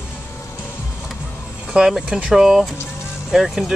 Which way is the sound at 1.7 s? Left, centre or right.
Centre.